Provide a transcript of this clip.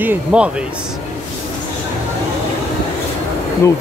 Móveis. No